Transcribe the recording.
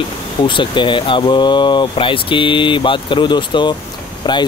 पूछ सकते हैं। अब प्राइस की बात करूँ दोस्तों, प्राइस।